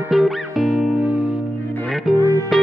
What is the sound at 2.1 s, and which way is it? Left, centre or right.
Music, centre.